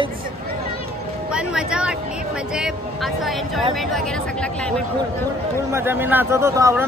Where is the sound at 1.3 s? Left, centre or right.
Centre.